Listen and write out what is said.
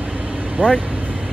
Right?